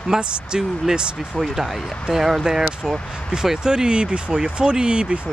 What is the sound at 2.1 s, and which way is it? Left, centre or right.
Speech, centre.